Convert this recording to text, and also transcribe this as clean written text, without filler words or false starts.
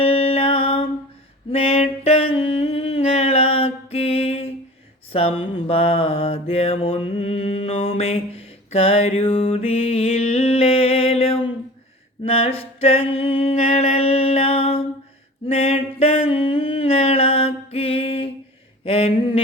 നേട്ടങ്ങളാക്കി. സമ്പാദ്യമൊന്നുമേ കരുതിയില്ലേലും നഷ്ടങ്ങളെല്ലാം നേട്ടങ്ങളാക്കി. എന്നെ.